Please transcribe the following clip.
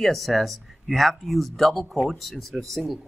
CSS, you have to use double quotes instead of single quotes.